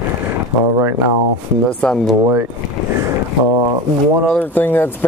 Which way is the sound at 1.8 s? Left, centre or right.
Left.